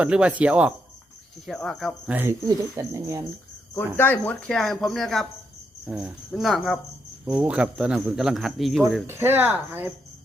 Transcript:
หรือว่าเสียออก เสียออกครับ ไอ้อื้อจังกันยังไง กดได้หมดแค่ให้ผมเนี่ยครับ เออ เป็นน้องครับ โอ้ครับตอนนั้นผมกำลังหัดรีวิว กด เลย แค่ให้